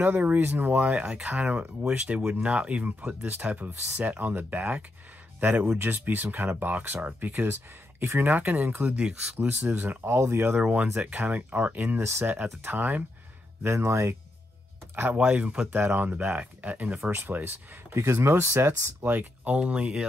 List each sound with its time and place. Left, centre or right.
0.0 s speech: right
8.8 s speech: centre
9.7 s speech: right
10.0 s speech: right
11.0 s speech: right
13.6 s speech: right
15.1 s speech: centre
15.7 s speech: right
16.1 s speech: right
17.9 s speech: right
18.7 s speech: right
19.0 s speech: right